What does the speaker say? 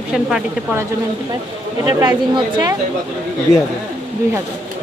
Reception পার্টিতে পরার জন্য নিতে পারেন। এটার প্রাইসিং হচ্ছে 2000। 2000।